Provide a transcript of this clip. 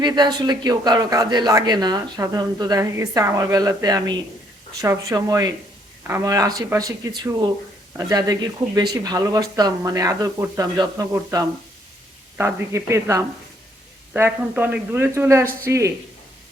পৃথিবীতে আসলে কেউ কারো কাজে লাগে না। সাধারণত দেখা গেছে আমার বেলাতে আমি সব সময় আমার আশেপাশে কিছু যাদেরকে খুব বেশি ভালোবাসতাম, মানে আদর করতাম, যত্ন করতাম, তাদেরকে পেতাম। তো এখন তো অনেক দূরে চলে আসছি।